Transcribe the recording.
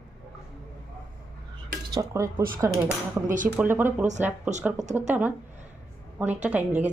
চট করে পরিষ্কার হয়ে গেল। এখন বেশি পড়লে পরে পুরো স্ল্যাব পরিষ্কার করতে করতে আমার অনেকটা টাইম লেগে।